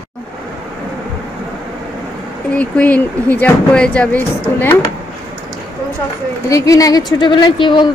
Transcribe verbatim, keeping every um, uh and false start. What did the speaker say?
রিকুইন হিজাব করে যাবে স্কুলে। রিকুইন আগে ছোটবেলায় কি বল।